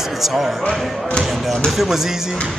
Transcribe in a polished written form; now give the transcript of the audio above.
It's hard. And if it was easy,